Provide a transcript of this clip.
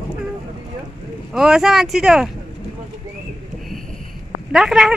हो सामान छिटो। राख राख।